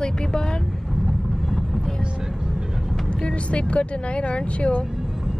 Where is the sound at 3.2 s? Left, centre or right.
Left.